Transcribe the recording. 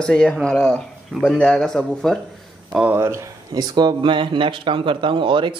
से ये हमारा बन जाएगा सबवूफर। और इसको अब मैं नेक्स्ट काम करता हूँ और एक।